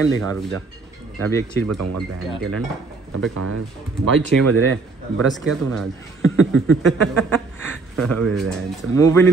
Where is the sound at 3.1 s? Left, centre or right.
Right.